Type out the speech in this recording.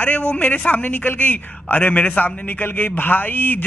अरे वो मेरे सामने निकल गई, अरे मेरे सामने निकल गई भाई।